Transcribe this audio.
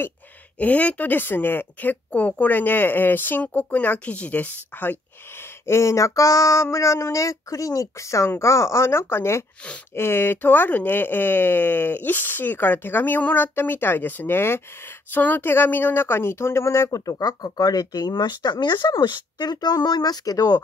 ですね、結構これね、深刻な記事です。はい。中村のね、クリニックさんが、なんかね、とあるね、イッシーから手紙をもらったみたいですね。その手紙の中にとんでもないことが書かれていました。皆さんも知ってるとは思いますけど、